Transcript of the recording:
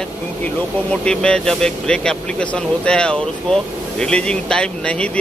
क्योंकि लोकोमोटिव में जब एक ब्रेक एप्लीकेशन होते हैं और उसको रिलीजिंग टाइम नहीं।